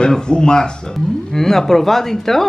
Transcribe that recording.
Fazendo fumaça. Aprovado então?